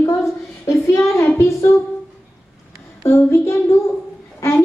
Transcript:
Because if we are happy, so we can do any.